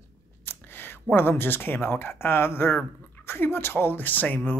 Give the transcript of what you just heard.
One of them just came out. They're pretty much all the same.